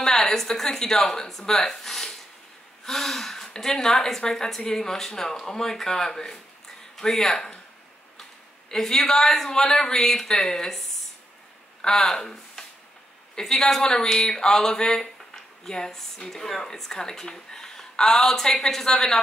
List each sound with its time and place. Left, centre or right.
0.0 s speech: centre
12.0 s speech: centre